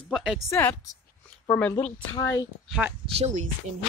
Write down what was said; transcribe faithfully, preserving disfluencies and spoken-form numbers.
But except for my little Thai hot chilies in here.